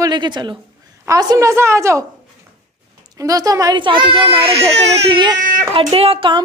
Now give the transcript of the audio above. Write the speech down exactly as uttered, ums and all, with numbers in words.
लेके चलो। आसिम रजा आ जाओ। दोस्तों हमारी चाची जो हमारे घर पे बैठी हुई है, अड्डे का काम।